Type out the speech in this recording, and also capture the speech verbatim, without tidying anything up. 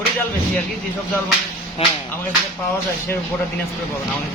জাল বেশি আর কি, যেসব জাল মানে হ্যাঁ। আমার কাছে পাওয়া যায় সে গোটা দিনাজপুরে পাবেন আমাদের।